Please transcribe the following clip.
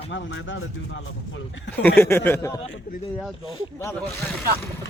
मला नाही दाडा देऊन आला तो पळून.